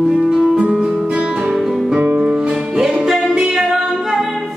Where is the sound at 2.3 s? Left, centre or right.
Centre.